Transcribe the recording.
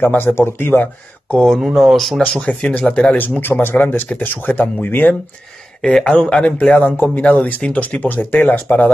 Más deportiva, con unas sujeciones laterales mucho más grandes que te sujetan muy bien. Han combinado distintos tipos de telas para